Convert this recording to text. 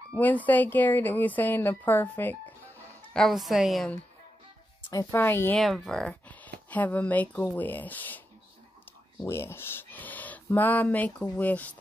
Wednesday, Gary, that we were saying the perfect? I was saying, if I ever have a Make-A-Wish, my Make-A-Wish.